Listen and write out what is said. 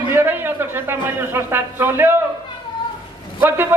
मेरै अध्यक्षतामा यो संस्था चल्यो। कतिपय।